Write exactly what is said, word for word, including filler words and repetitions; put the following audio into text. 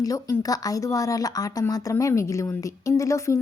ఇంకా ఐదు వారాల ఆట మాత్రమే మిగిలి ఉంది. ఇందులో.